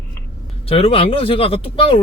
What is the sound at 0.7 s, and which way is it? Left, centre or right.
Speech, centre.